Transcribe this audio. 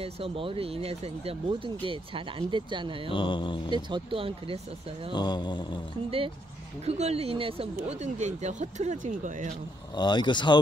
뭐로 인해서 이제 모든 게 잘 안 됐잖아요. 근데 저 또한 그랬었어요. 근데 그걸로 인해서 모든 게 이제 흐트러진 거예요. 아, 그러니까 사업.